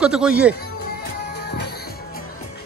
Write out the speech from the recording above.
देखो ये।